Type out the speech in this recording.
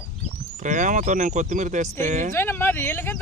ప్రేమతో నేను కొత్తిమీర తెస్తే. నిజమేనమ్మా, రియల్గా.